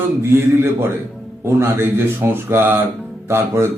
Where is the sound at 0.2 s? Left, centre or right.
Right.